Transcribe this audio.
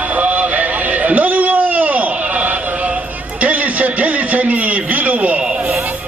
నలువా, తెలిసె తెలిసె నీ విలువ.